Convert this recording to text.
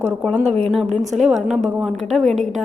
ஒரு குழந்தை வேணும் அப்படின்னு சொல்லி வருண பகவான் கிட்ட வேண்டிக்கிட்டார்.